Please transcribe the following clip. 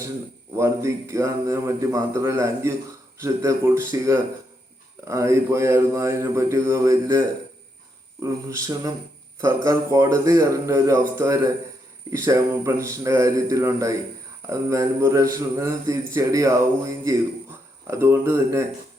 വർദ്ധിക്കുന്നതിനെ പറ്റി മാത്രമല്ല, 5 വർഷത്തെ കുടിശ്ശിക ആയി പോയായിരുന്നു. അതിനെപ്പറ്റിയൊക്കെ വലിയ വിമർശനം സർക്കാർ കോടതി കയറേണ്ട ഒരു അവസ്ഥ വരെ ഈ ക്ഷേമ പെൻഷന്റെ കാര്യത്തിലുണ്ടായി. അത് നിലമ്പൂർ ഇലക്ഷനിൽ തിരിച്ചടിയാവുകയും ചെയ്തു. അതുകൊണ്ട് തന്നെ.